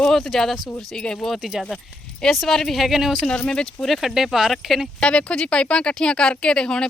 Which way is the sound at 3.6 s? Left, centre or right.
Centre.